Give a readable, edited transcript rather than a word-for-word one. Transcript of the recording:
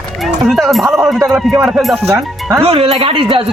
জুতা ভালো ভালো জুতাগুলো ফিকে মারা ফেল দাও গান। হ্যাঁ। দূর এলা গাড়ি যা।